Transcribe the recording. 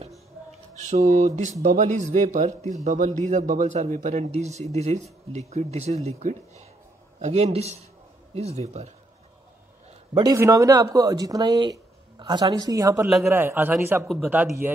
So this bubble is vapor, these are bubbles are vapor, and this is liquid, this is liquid, again this is vapor. But ये phenomena आपको जितना ये आसानी से यहाँ पर लग रहा है, आसानी से आपको बता दिया है।